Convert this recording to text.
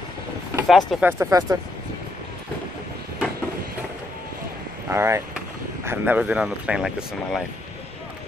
Faster, faster, faster. All right. I've never been on the plane like this in my life.